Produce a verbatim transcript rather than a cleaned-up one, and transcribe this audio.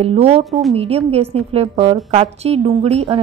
law to medium ગેસની flame પર કાચી ડુંગળી અને